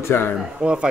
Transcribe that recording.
Time. Well, if I